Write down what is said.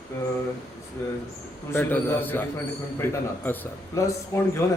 तुळशी Pattern आसा. Different different pattern आसा. आसा. प्लस कोण घेवन.